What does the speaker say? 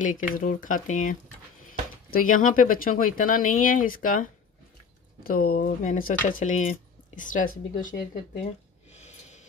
लेके ज़रूर खाते हैं। तो यहाँ पे बच्चों को इतना नहीं है इसका, तो मैंने सोचा चलें इस रेसिपी को शेयर करते हैं।